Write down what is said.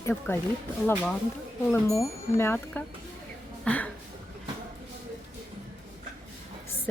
Евкаліпт, лаванда, лимон, м'ятка. Все.